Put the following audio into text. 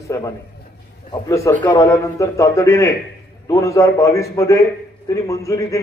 साहेबांनी आपलं सरकार आल्यानंतर तातडीने 2022 मध्ये त्यांनी मंजुरी दिली.